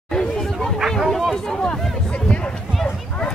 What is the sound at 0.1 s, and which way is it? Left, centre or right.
Chatter, centre.